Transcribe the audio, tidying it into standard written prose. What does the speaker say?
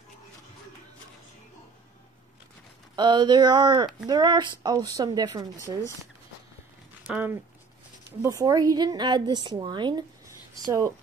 There are some differences. Before he didn't add this line, so